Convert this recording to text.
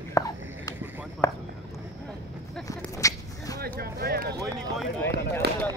कोई नहीं, कोई नहीं।